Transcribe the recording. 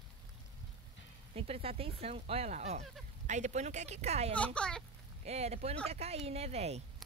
Tem que prestar atenção. Olha lá, ó. Aí depois não quer que caia, né? É, depois não quer cair, né, véi?